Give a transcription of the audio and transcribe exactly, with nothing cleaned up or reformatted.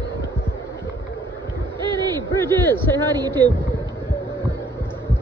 Eddie Bridges, say hi to YouTube.